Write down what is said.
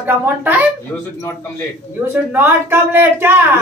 Come on time. You should not come late. You should not come late. क्या?